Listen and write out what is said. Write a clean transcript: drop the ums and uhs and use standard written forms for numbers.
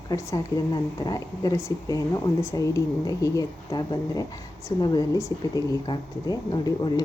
Cuts ಹಾಕಿದ ನಂತರ ಇದರ ಸಿಪ್ಪೆಯನ್ನು ಒಂದು ಸೈಡಿನಿಂದ ಹೀಗೆ ಎತ್ತಾ ಬಂದರೆ ಸುಲಭದಲ್ಲಿ ಸಿಪ್ಪೆ ತೆಗಿಲಿಕ್ಕಾಗ್ತದೆ. ನೋಡಿ, ಒಳ್ಳೆ.